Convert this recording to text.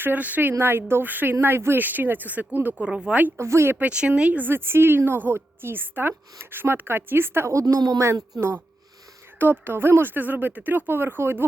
Ширший, найдовший, найвищий на цю секунду коровай, випечений з цільного тіста, шматка тіста одномоментно. Тобто ви можете зробити трьохповерховий,